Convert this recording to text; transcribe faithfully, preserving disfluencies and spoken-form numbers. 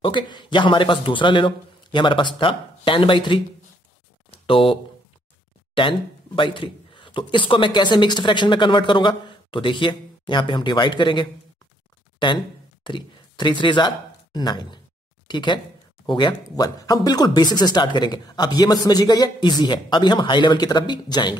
Okay, या हमारे पास दूसरा ले लो, ये हमारे पास था ten by three, तो ten by three, तो इसको मैं कैसे मिक्स्ड फ्रैक्शन में कन्वर्ट करूंगा, तो देखिए यहां पे हम डिवाइड करेंगे ten three, three three are nine, ठीक है, हो गया वन। हम बिल्कुल बेसिक से स्टार्ट करेंगे, आप ये मत समझिएगा ये इजी है, अभी हम हाई लेवल की तरफ भी जाएंगे।